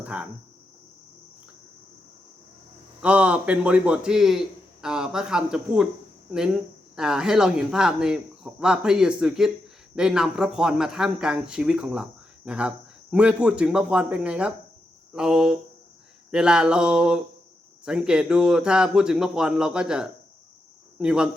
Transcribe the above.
ถาน ก็เป็นบริบทที่พระคำจะพูดเน้นให้เราเห็นภาพในว่าพระเยซูคริสต์ได้นำพระพรมาท่ามกลางชีวิตของเรานะครับ เมื่อพูดถึงพระพรเป็นไงครับ เรา เวลาเรา สังเกตดูถ้าพูดถึงพระพรเราก็จะ มีความ